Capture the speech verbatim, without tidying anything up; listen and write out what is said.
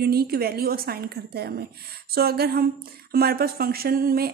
Unique value assign करता है हमें। सो, अगर हम हमारे पास फंक्शन में।